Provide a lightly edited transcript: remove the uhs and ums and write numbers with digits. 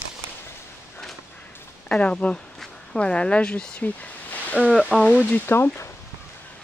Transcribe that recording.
Alors bon, voilà, là je suis en haut du temple.